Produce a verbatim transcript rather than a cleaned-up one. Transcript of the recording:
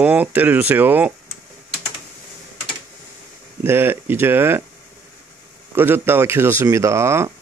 때려주세요. 네, 이제 꺼졌다가 켜졌습니다.